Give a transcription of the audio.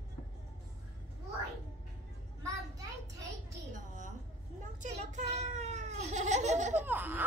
Boy, Mom, they take it. เหรอน้องเสร็จแล้วค่ะ